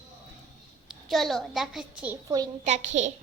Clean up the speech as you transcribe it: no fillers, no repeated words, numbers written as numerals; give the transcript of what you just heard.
চলো দেখাচ্ছি ফড়িংটাকে।